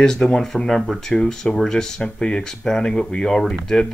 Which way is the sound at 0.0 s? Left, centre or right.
Centre.